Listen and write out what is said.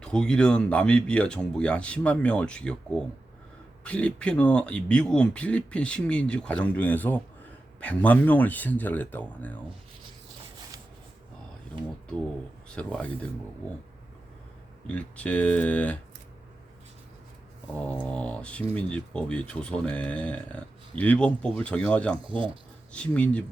독일은 나미비아 정복에 한 10만 명을 죽였고, 미국은 필리핀 식민지 과정 중에서 100만 명을 희생자를 냈다고 하네요. 이런 것도 새로 알게 된 거고, 일제 식민지법이 조선에 일본법을 적용하지 않고 식민지.